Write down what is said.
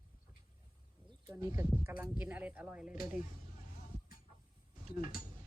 ตัวนี้ก็กำลังกินอร่อยอร่อยเลยดูดิ